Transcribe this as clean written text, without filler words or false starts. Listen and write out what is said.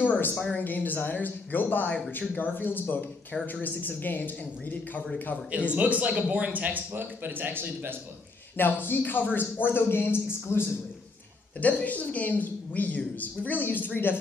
You are aspiring game designers, go buy Richard Garfield's book, Characteristics of Games, and read it cover to cover. It looks like a boring textbook, but it's actually the best book. Now, he covers orthogames exclusively. The definitions of games we use, we really use three definitions.